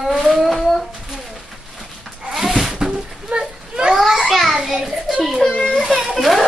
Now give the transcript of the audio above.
Look at this cute.